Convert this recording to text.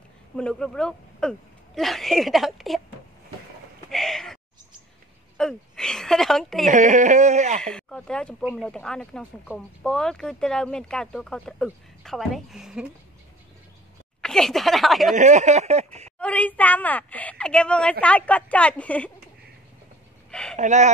មនុស្សគ្រប់រូបអឺលើនេះម្ដងទៀតអឺម្ដងទៀតក៏ត្រូវចំពោះមនុស្សទាំងអស់នៅក្នុងសង្គមពលគឺត្រូវមានការទទួលខុសត្រូវអឺខុសអត់ទេគេតើឲ្យរីសាំអាគេមកឲ្យសើចគាត់ចុច ហើយ។